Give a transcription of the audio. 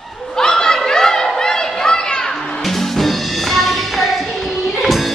Oh my God, it's Lady Gaga! 13.